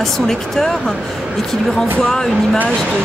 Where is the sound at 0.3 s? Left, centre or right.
Centre.